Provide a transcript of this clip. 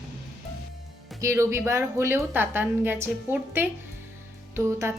রবিবার হলেও তাতান গেছে পড়তে, তো।